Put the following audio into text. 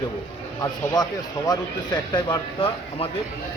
দেবো। আর সবার উদ্দেশ্যে একটাই বার্তা আমাদের।